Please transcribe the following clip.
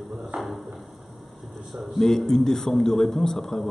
Voilà, c'était ça aussi. Mais une des formes de réponse, après avoir